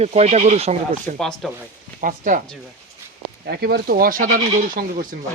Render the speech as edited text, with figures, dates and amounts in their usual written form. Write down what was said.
কয়টা গরু সংগ্রহ করছেন? পাঁচটা ভাই। পাঁচটা? জি ভাই। একেবারে তো অসাধারণ গরু সংগ্রহ করছেন ভাই।